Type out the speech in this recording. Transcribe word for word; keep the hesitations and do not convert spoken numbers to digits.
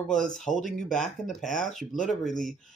Was holding you back in the past, you've literally